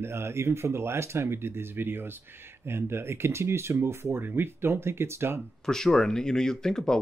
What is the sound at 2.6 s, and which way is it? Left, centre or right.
Speech, right.